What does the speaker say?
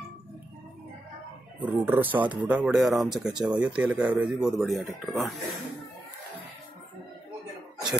Router 7 फुटा, बड़े आराम से खींचे भाई। तेल का एवरेज भी बहुत बढ़िया ट्रैक्टर का।